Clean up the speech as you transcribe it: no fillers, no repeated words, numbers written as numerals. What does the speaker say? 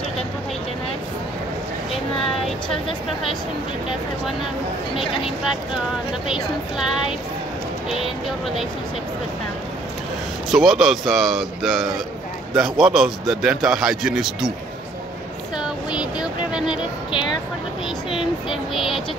Dental hygienist, and I chose this profession because I want to make an impact on the patient's lives and build relationships with them. So what does the dental hygienist do? So we do preventative care for the patients, and we educate